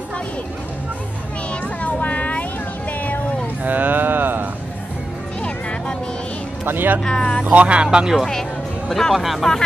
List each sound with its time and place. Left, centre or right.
1.5 s music: left
3.0 s a sound: left
3.6 s a sound: right
5.4 s music: left
6.6 s speech: right
7.0 s speech: centre
7.4 s speech: right
8.3 s speech: centre